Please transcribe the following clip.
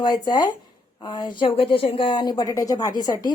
बनवायचं आहे शेवग्याच्या शेंगा आणि बटाट्याच्या भाजीसाठी.